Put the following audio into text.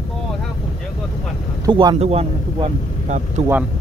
ก็ถ้าฝุ่นเยอะก็ทุกวันครับ ทุกวันทุกวันทุกวันครับทุกวัน